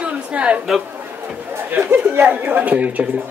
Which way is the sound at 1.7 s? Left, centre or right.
Right.